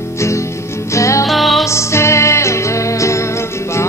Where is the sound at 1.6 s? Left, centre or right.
Left.